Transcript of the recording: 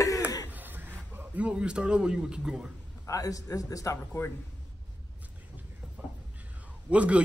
You want me to start over or you want to keep going? Stop recording. What's good,